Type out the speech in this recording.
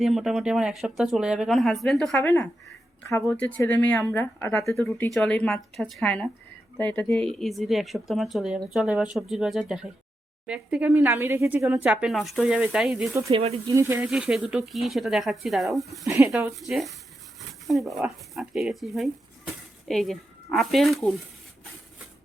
দিয়ে মোটামুটি আমার এক সপ্তাহ চলে যাবে, কারণ হাজব্যান্ড তো খাবে না, খাবো হচ্ছে ছেলে মেয়ে আমরা, আর রাতে তো রুটি চলে, মাছ টাছ খায় না, তাই এটা দিয়ে ইজিলি এক সপ্তাহ আমার চলে যাবে। চলো এবার সবজির বাজার দেখাই। ব্যাগ থেকে আমি নামিয়ে রেখেছি কারণ চাপে নষ্ট হয়ে যাবে, তাই দুটো ফেভারিট জিনিস এনেছি, সে দুটো কী সেটা দেখাচ্ছি, দাঁড়াও। এটা হচ্ছে, আরে বাবা আটকে গেছিস ভাই, এই যে আপেল কুল।